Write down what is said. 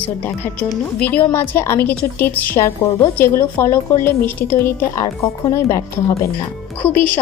দেখার জন্য। ভিডিওর মাঝে আমি কিছু টিপস শেয়ার করব, যেগুলো ফলো করলে মিষ্টি তৈরিতে আর কখনোই ব্যর্থ হবেন না। খুবই।